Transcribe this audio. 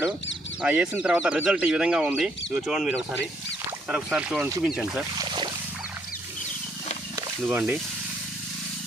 వేసిన తర్వాత రిజల్ట్ ఈ విధంగా ఉంది. ఇదిగో చూడండి మీరు ఒకసారి. సార్ ఒకసారి చూడండి, చూపించండి సార్. ఇదిగోండి.